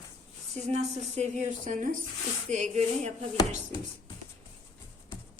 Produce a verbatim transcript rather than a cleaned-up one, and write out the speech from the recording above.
Siz nasıl seviyorsanız isteğe göre yapabilirsiniz.